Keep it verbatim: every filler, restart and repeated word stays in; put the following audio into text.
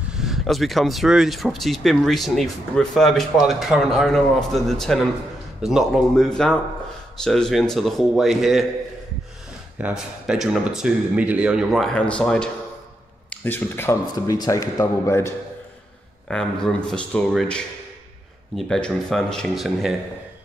As we come through, this property's been recently refurbished by the current owner after the tenant has not long moved out. So as we enter the hallway here, you have bedroom number two immediately on your right hand side. This would comfortably take a double bed and room for storage and your bedroom furnishings in here.